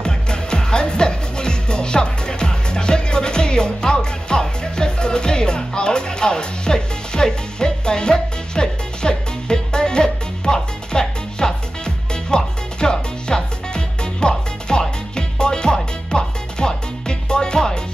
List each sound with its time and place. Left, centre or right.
0.0 s music: left